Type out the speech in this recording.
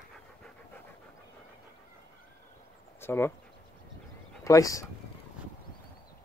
Summer. Place.